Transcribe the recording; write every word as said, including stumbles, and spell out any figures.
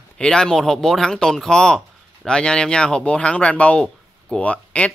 Thì đây một hộp bố thắng tồn kho. Đây nha anh em nha, hộp bố thắng Rainbow của.